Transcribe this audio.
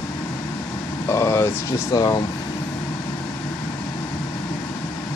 It's just.